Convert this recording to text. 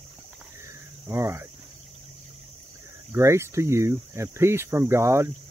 All right. Grace to you and peace from God